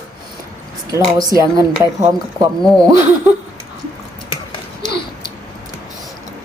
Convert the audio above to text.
เราเสียเงินไปพร้อมกับความโง่